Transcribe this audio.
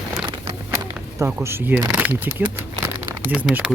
Також є Kitiket зі знижкою.